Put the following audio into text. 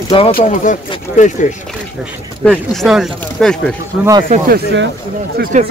Zəhmət olmasa 5-5. 5, 3 dənə 5-5. Jurnalistə keçsin. Siz keçin.